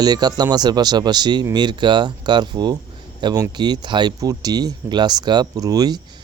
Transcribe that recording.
কাতলা মাছের পাশাপাশি মিরকা, কার্পু এবং কি থাই পুঁটি, গ্লাস কাপ, রুই।